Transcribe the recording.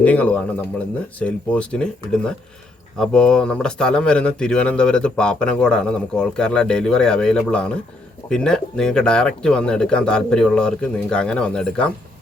കുഞ്ഞുങ്ങളുമാണ് നമ്മളിന്ന് സെയിൽ പോസ്റ്റിന് ഇടുന്നത്. അപ്പോൾ നമ്മുടെ സ്ഥലം വരുന്നത് തിരുവനന്തപുരത്ത് പാപ്പനംകോടാണ്. നമുക്ക് all Kerala delivery available ആണ്. പിന്നെ നിങ്ങൾക്ക് ഡയറക്റ്റ് വന്ന് എടുക്കാൻ താല്പര്യമുള്ളവർക്ക് നിങ്ങൾക്ക് അങ്ങനെ വന്നെടുക്കാം.